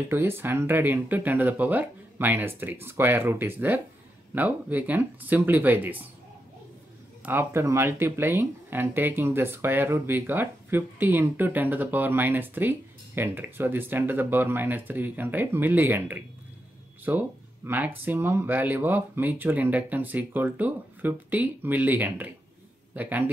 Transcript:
L2 is 100 into 10 to the power minus 3. Square root is there. Now we can simplify this. After multiplying and taking the square root, we got 50 into 10 to the power minus 3 Henry. So this 10 to the power minus 3 we can write millihenry. So maximum value of mutual inductance equal to 50 millihenry. The condition